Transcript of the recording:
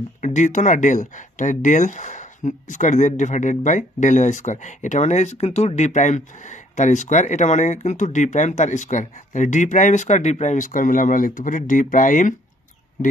D তো না del, তাই del square z divided by del y square, এটা মানে কিন্তু ডি প্রাইম তার স্কোয়ার, এটা মানে কিন্তু ডি প্রাইম তার স্কোয়ার। তাহলে d prime square d prime square মিলে আমরা লিখতে পারি ডি প্রাইম।